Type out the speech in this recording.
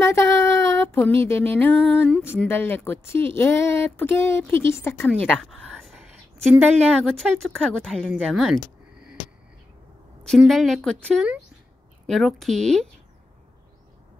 마다 봄이 되면은 진달래꽃이 예쁘게 피기 시작합니다. 진달래하고 철쭉하고 다른 점은 진달래꽃은 이렇게.